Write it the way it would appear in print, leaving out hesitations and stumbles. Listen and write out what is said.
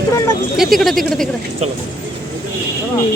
ते तिकडं तिकडं तिकडं. चला.